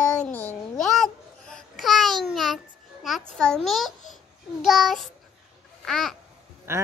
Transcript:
Burning red, crying not for me, ghost.